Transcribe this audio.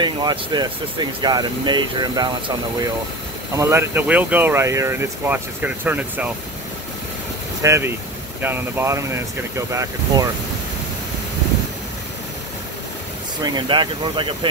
Watch this. This thing's got a major imbalance on the wheel. I'm gonna let the wheel go right here, and it's, watch, it's gonna turn itself. It's heavy down on the bottom, and then it's gonna go back and forth. Swinging back and forth like a